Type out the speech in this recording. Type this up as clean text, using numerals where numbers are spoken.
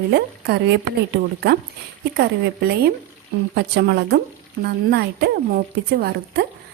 കറിവേപ്പില ഇട്ട് കൊടുക്കാം. ഈ കറിവേപ്പിലയും പച്ചമുളകും നന്നായിട്ട് മൂപ്പിച്ച് വറുത്ത്